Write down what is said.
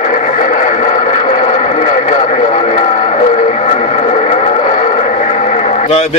Yeah, I copy on 0824.